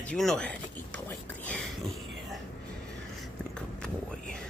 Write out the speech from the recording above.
You know how to eat politely. Yeah. Good boy.